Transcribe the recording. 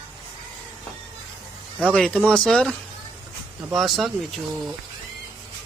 Okay, ito mga sir, nabasag, medyo.